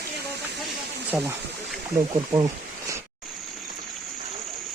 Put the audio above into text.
चला, लवकर पळू.